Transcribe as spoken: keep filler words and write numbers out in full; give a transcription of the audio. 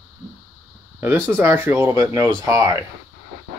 Now this is actually a little bit nose high.